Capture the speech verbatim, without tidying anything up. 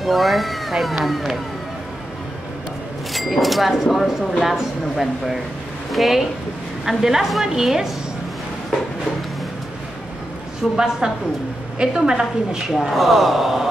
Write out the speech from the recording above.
For five hundred. It was also last November. Okay? And the last one is Subasta two. Ito malaki na siya.